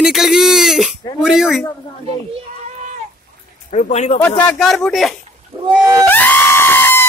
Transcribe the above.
निकल गई, पूरी होई। पानी। ओ चेक कर बूटी।